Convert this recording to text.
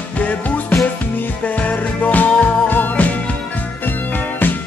Que busques mi perdón.